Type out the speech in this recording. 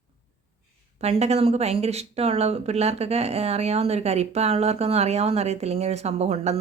പണ്ടൊക്കെ നമുക്ക് ഭയങ്കര ഇഷ്ടമുള്ള പിള്ളേർക്കൊക്കെ അറിയാവുന്ന ഒരു കാര്യം, ഇപ്പോൾ ഉള്ളവർക്കൊന്നും അറിയാവുന്ന അറിയത്തില്ല ഇങ്ങനെ ഒരു സംഭവം ഉണ്ടെന്ന്.